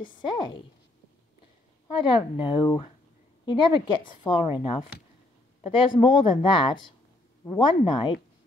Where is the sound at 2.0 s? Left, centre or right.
Left.